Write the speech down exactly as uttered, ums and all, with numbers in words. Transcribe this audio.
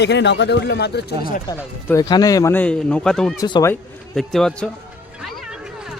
এখানে নৌকাতে উঠলে মাত্র চল্লিশ হাজার টাকা লাগবে। তো এখানে মানে নৌকাতে উঠছে সবাই, দেখতে পাচ্ছ।